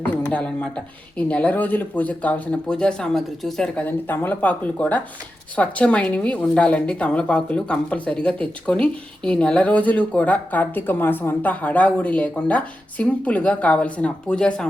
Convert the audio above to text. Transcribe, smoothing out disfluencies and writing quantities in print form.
ఉండాలన్నమాట. ఈ నెల రోజులు పూజకు కావాల్సిన పూజా సామాగ్రి చూశారు కదండి. తమలపాకులు కూడా స్వచ్ఛమైనవి ఉండాలండి. తమలపాకులు కంపల్సరిగా తెచ్చుకొని ఈ నెల రోజులు కూడా కార్తీక మాసం అంతా హడావుడి లేకుండా సింపుల్గా కావాల్సిన పూజా.